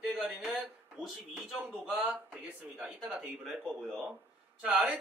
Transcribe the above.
뒷대가리는 52 정도가 되겠습니다. 이따가 대입을 할 거고요. 자, 아래.